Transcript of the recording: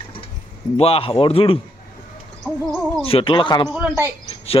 బా వాడు చూడు, చెట్లలో పురుగులు ఉంటాయి.